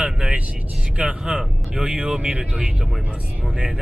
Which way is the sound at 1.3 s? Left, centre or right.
Right.